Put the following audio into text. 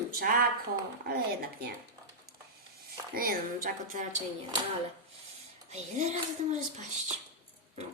Nunchako, ale jednak nie. No nie no, Nunchako to raczej nie, no ale... A ile razy to może spaść? No.